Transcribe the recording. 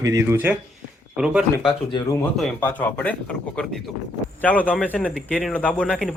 દીધું છે, બરોબર ને? પાછું જે રૂમ હતો એમ પાછો આપણે સરખો કરી દીધો. ચાલો, તો અમે છે ને કેરીનો દાબો નાખીને.